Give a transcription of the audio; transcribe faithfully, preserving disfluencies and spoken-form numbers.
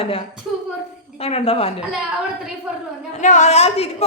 Two four. അങ്ങനെ ഉണ്ടോ pant? അല്ല, അവിടെ ത്രീ ഫോറിൽ. അല്ല, ആ ചിരിപ്പ്.